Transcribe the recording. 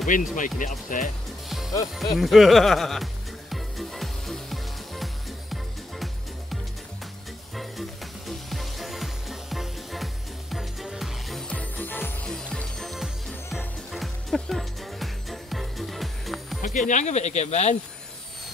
Wind's making it upset. I'm getting the hang of it again, man.